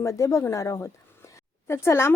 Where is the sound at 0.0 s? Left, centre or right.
Left.